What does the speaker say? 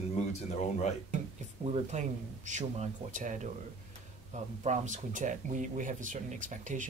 Moods in their own right. If we were playing Schumann Quartet or Brahms Quintet, we have a certain expectation.